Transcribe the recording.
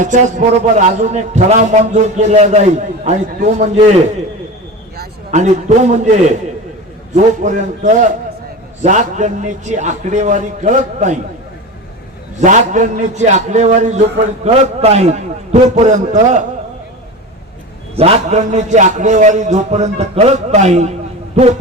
त्याच्याच बरोबर अजून एक ठराव मंजूर केला जाईल आणि तो म्हणजे जोपर्यंत जात गणनेची आकडेवारी कळत नाही, जात गणनेची आकडेवारी जोपर्यंत कळत नाही तोपर्यंत, जात गणनेची आकडेवारी जोपर्यंत कळत नाही तो.